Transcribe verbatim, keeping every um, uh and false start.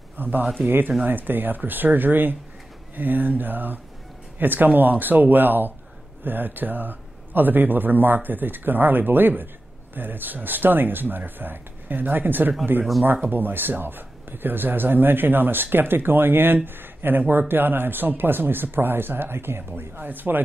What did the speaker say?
About the eighth or ninth day after surgery, and uh, it's come along so well that uh, other people have remarked that they can hardly believe it, that it's uh, stunning, as a matter of fact. And I consider it to be remarkable myself, because as I mentioned, I'm a skeptic going in, and it worked out, and I'm so pleasantly surprised, I, I can't believe it. It's what I